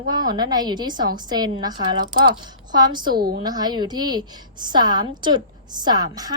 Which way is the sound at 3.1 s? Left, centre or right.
Right.